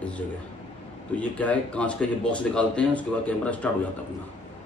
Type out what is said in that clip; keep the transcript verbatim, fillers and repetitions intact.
इस जगह। तो ये क्या है, कांच का ये बॉक्स निकालते हैं, उसके बाद कैमरा स्टार्ट हो जाता है अपना।